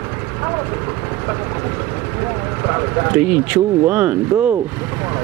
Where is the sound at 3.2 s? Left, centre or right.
Right.